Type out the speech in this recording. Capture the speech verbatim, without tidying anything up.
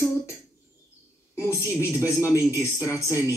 Musí být bez maminky ztracený.